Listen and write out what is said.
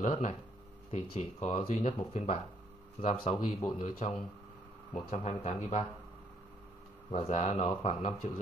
Plus này thì chỉ có duy nhất một phiên bản, RAM 6 GB, bộ nhớ trong 128 GB và giá nó khoảng 5,5 triệu.